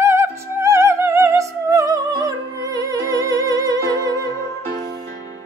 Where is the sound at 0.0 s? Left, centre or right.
Centre.